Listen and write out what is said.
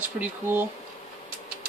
That's pretty cool.